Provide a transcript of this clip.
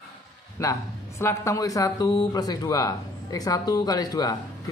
Nah, setelah ketemu X1 plus X2, X1 kali X2.